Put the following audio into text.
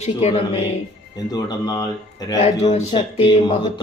അപേക്ഷിക്കണമേ. എന്തുകൊണ്ടെന്നാൽ രാജ്യവും ശക്തിയും മഹത്വവും.